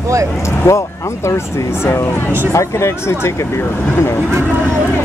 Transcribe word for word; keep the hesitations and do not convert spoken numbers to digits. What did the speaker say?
Well, I'm thirsty, so I could actually take a beer. You know.